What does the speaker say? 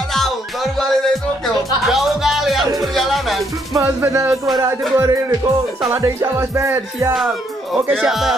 Tahu, baru balik dari Tokyo. Jauh kali aku perjalanan. Mas Ben kemana aja keluar ini? Kok salah dari siapa Mas Ben? Siap. Oke, siap.